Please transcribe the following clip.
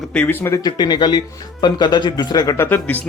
23 मध्ये चिठ्ठी निघाली, पण कदाचित दुसऱ्या गटातच दिसणार.